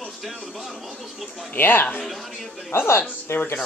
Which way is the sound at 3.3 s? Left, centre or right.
Left.